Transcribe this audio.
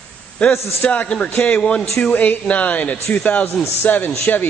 This is stock number K1289, a 2007 Chevy